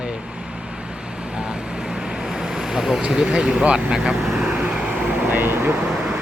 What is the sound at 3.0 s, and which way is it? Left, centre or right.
Speech, centre.